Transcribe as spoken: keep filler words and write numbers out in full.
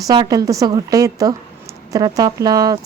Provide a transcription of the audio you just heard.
जसं आटेल तसं घट्ट येतं. तर आता आपला.